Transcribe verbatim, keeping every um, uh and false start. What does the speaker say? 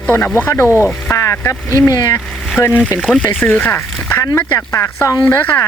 ต้นอะโวคาโดป้ากับอีแม่เพิ่นเป็นคนไปซื้อค่ะ พันธุ์มาจากปากซองเด้อค่ะ